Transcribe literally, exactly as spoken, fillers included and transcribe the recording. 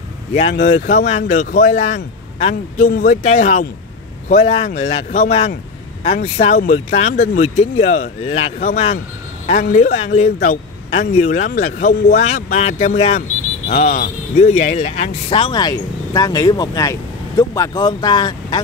Và người không ăn được khoai lang, ăn chung với trái hồng, khoai lang là không ăn. Ăn sau mười tám đến mười chín giờ là không ăn. Ăn nếu ăn liên tục, ăn nhiều lắm là không quá ba trăm gam. À, như vậy là ăn sáu ngày, ta nghỉ một ngày. Chúc bà con ta ăn.